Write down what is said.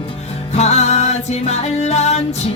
가지 말란.